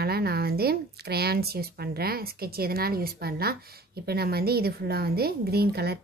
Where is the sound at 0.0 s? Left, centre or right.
Right.